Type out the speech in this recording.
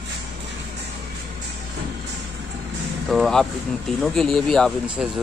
तो आप इन तीनों के लिए भी आप इनसे।